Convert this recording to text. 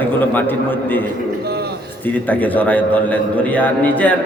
এগুলো মাটির মধ্যে। স্ত্রী তাকে জড়ায় ধরলেন, ধরিয়া নিজের।